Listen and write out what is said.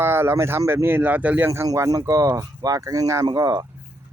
เราไม่ทำแบบนี้เราจะเลี้ยงทั้งวันมันก็ว่ากันง่ายๆมันก็